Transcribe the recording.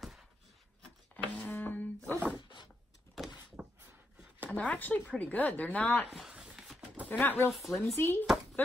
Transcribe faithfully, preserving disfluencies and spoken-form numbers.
And, oh, and they're actually pretty good. They're not, they're not real flimsy. They're